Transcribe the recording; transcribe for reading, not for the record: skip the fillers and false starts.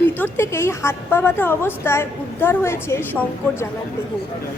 ভিতর থেকেই হাত পা বাঁধা অবস্থায় উদ্ধার হয়েছে শঙ্কর জানার দেহ।